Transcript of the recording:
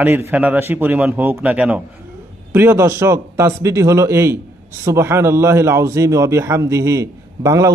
পানির ফেনারাশি পরিমাণ হোক না কেন। প্রিয় দর্শক, তাসবিহটি হলো এই সুবহানাল্লাহিল আযীম ওয়া বিহামদিহি। বাংলা।